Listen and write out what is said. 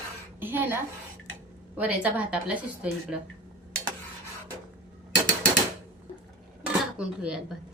हे ना वऱ्याचा भात आपला शिजतोय इकडं. झाकून ठेवूयात भात.